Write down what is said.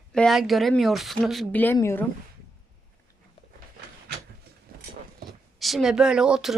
Veya göremiyorsunuz, bilemiyorum. Şimdi böyle oturup.